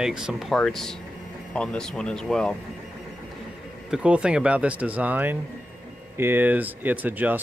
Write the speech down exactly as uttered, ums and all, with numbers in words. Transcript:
Make some parts on this one as well. The cool thing about this design is it's adjustable.